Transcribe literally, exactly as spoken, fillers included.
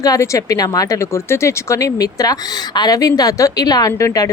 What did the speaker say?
గారు చెప్పిన మాటలు గుర్తు తెచ్చుకొని మిత్ర అరవిందతో ఇలా అంటుంటాడు.